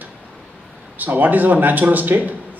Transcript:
So what is our natural state?